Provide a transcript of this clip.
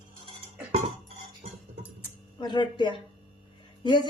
रोट्या. हे.